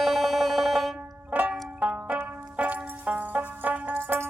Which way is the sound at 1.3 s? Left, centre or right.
Right.